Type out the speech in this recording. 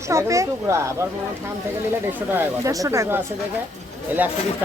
শপে। টুকরা আবার মনে হয় থান থেকে নিলে 150 টাকা করে। 150 টাকা। টুকরা আছে দেখে এলে 120।